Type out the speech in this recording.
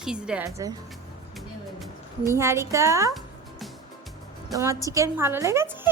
খিচড়ে আছে। নিহারিকা, তোমার চিকেন ভালো লেগেছে?